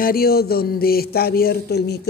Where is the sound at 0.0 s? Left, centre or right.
Left.